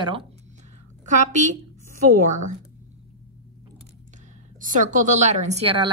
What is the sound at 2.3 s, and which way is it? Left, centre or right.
Speech, right.